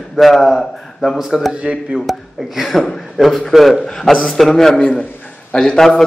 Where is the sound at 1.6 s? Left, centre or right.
Centre.